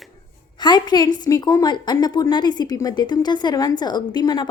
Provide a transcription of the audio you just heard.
Hi friends, मी कोमल, अन्नपूर्णा रेसिपीमध्ये तुमच्या सर्वांचं अगदी मनापासून.